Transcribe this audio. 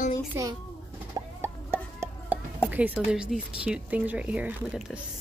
Okay, so there's these cute things right here. Look at this.